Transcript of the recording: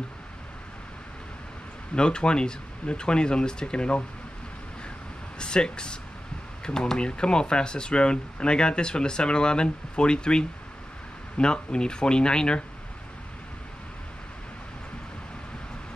No 20s. No 20s on this ticket at all. 6. Come on, man. Come on, fastest road. And I got this from the 7-Eleven. 43. No, we need 49er.